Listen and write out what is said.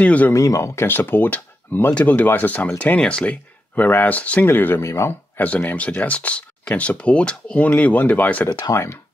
Multi-user MIMO can support multiple devices simultaneously, whereas single-user MIMO, as the name suggests, can support only one device at a time.